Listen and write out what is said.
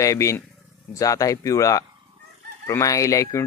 Soybean जात आहे पिवळा, प्रमाण.